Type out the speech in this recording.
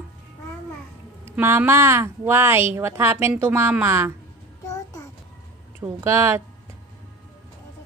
Mama. Mama, why? What happened to Mama? Sugat. Sugat.